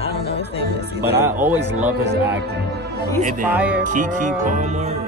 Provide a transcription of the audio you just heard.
I don't know his name is either. But I always love his acting. He's and then fire, Keke Palmer.